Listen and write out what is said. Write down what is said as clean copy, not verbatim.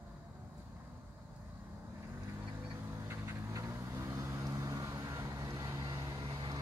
(no speech)